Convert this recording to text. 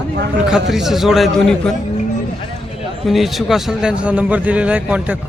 फुल खात्रीचे जोड आहे दोन्ही पण. कुणी इच्छुक असेल, त्यांचा नंबर दिलेला आहे, कॉन्टॅक्ट.